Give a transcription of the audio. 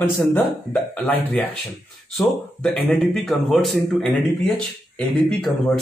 In the light reaction. So the NADP converts into NADPH, ADP converts